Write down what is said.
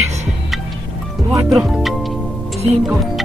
4, 5.